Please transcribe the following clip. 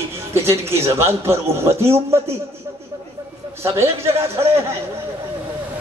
कि जिनकी जबान पर उम्मती उम्मती, सब एक जगह खड़े हैं।